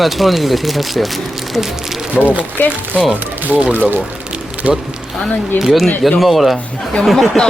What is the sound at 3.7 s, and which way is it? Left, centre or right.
Speech, right.